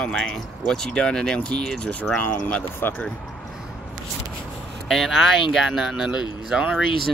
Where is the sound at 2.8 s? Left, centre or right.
Left.